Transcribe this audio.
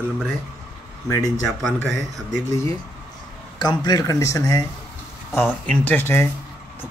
Number है, made in Japan का है। आप देख लीजिए, कंप्लीट कंडीशन है और इंटरेस्ट है तो।